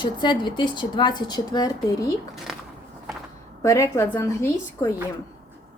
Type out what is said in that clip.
Що це 2024 рік, переклад з англійської.